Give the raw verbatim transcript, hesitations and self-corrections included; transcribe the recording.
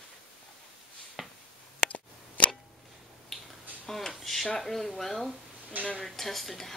Um, it shot really well. I never tested